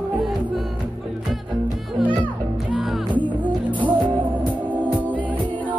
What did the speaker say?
We were holding.